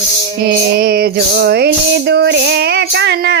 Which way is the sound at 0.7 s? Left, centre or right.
Right.